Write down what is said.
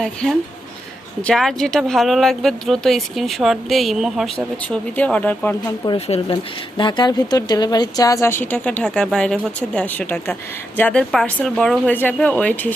দেখেন, যার যেটা ভালো লাগবে দ্রুত স্ক্রিনশট দিয়ে ইমো হোয়াটসঅ্যাপে ছবি দিয়ে অর্ডার কনফার্ম করে ফেলবেন। ঢাকার ভিতর ডেলিভারি চার্জ 80 টাকা, ঢাকার বাইরে হচ্ছে 150 টাকা। যাদের পার্সেল বড় হয়ে যাবে ওয়েট।